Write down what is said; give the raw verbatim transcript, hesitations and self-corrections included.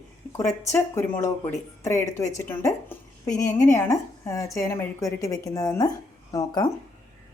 കുറച്ച് കുരുമുളക് പൊടി, ഇത്രയും എടുത്തു വെച്ചിട്ടുണ്ട്. അപ്പോൾ ഇനി എങ്ങനെയാണ് ചേന മെഴുക്കുപുരട്ടി വെക്കുന്നതെന്ന് നോക്കാം.